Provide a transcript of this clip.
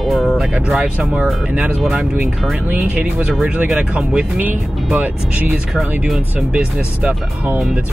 or like a drive somewhere, and that is what I'm doing currently. Katie was originally gonna come with me, but she is currently doing some business stuff at home that's